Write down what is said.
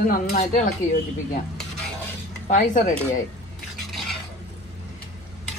നന്നായിട്ട് ഇളക്കി യോജിപ്പിക്കാം. പായസം റെഡിയായി.